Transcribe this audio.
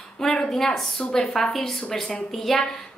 Una rutina súper fácil, súper sencilla.